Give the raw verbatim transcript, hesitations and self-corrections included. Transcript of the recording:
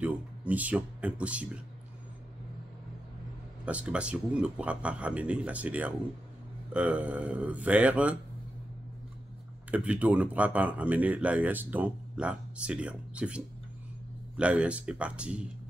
Mission impossible. Parce que Bassirou ne pourra pas ramener la CEDEAO euh, vers, et plutôt ne pourra pas ramener l'A E S dans la CEDEAO. C'est fini. L'A E S est partie.